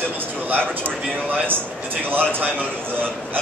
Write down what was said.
Samples to a laboratory to be analyzed. They take a lot of time out of the